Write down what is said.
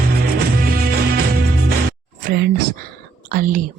Friends, ಅಲ್ಲಿ.